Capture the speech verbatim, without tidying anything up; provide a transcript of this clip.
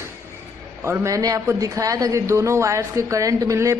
और मैंने आपको दिखाया था कि दोनों वायर्स के करंट मिलने।